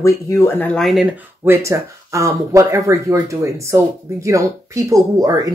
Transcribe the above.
With you and aligning with whatever you're doing. So, you know, people who are in